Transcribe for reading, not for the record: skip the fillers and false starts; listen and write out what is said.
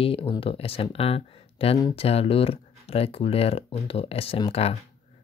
untuk SMA dan jalur reguler untuk SMK.